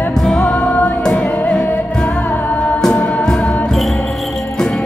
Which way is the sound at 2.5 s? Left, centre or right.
Left.